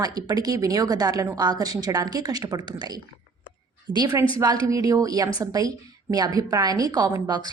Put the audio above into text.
ఇప్పటికీ వినియోగదారులను ఆకర్షించడానికి కష్టపడుతుంది. ఇది ఫ్రెండ్స్ వాళ్ళ వీడియో. ఈ అంశంపై మీ అభిప్రాయాన్ని కామెంట్ బాక్స్.